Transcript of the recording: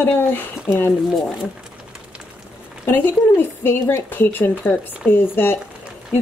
And more. But I think one of my favorite patron perks is that you